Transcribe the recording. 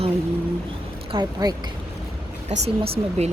Car park. Kasi mas mabilis.